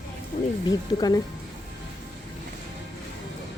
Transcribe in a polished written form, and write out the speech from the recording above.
অনেক ভিড় দোকানে।